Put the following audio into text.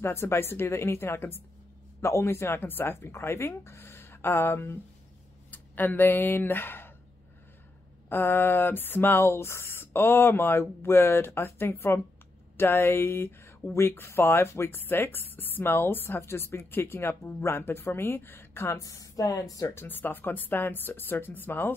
That's basically the only thing I can say I've been craving. And then smells. Oh my word. I think from week 5, week 6, smells have just been kicking up rampant for me. Can't stand certain stuff, can't stand certain smells.